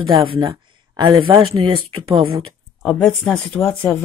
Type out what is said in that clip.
Dawna, ale ważny jest tu powód. Obecna sytuacja w